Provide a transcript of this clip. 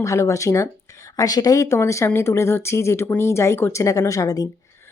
ভালোবাসি না। আর সেটাই তোমাদের সামনে তুলে ধরছি, যেটুকুনি যাই করছে না কেন সারাদিন।